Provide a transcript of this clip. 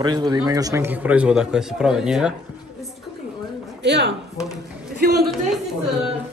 Proizvode, ima još nekih proizvoda koje se prave od njega. Yeah. If you want to taste it.